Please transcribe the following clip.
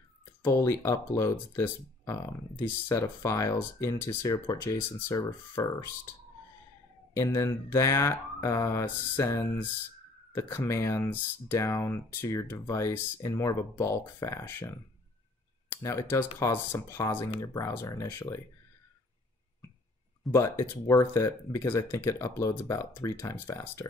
Fully uploads this these set of files into Serialport JSON server first. And then that sends the commands down to your device in more of a bulk fashion. Now it does cause some pausing in your browser initially, but it's worth it because I think it uploads about 3 times faster.